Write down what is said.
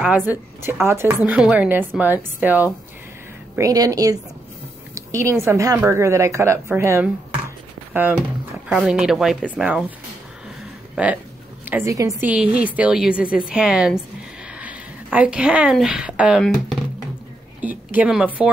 Autism Awareness Month still. Braiden is eating some hamburger that I cut up for him. I probably need to wipe his mouth. But as you can see, he still uses his hands. I can give him a